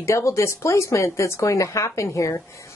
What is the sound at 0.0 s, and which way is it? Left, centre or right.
Speech, left.